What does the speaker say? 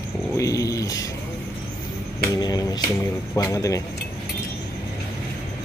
Wih, ini yang istimewa banget ini.